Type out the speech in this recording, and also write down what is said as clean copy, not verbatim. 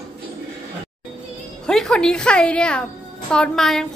เฮ้ย คนนี้ใครเนี่ย ตอนมายัง